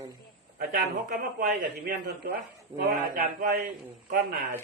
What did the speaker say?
อาจารย์หกก็มาปล่อยกับสิแม่นทนตัว เพราะว่าอาจารย์ปล่อยก้อนหน้า